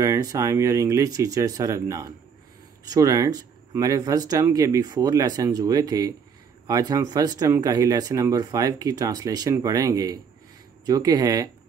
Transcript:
Students, I am your English teacher Sir Adnan. Students, हमारे first term के अभी 4 lessons हुए थे। आज हम फर्स्ट टर्म का ही लेसन नंबर 5 की ट्रांसलेशन पढ़ेंगे, जो कि है।